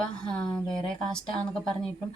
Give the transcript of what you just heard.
വേറെ കാസ്റ്റാണെന്നൊക്കെ പറഞ്ഞ് ഇപ്പം.